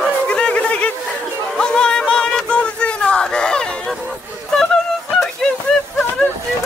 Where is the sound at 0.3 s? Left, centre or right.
Centre.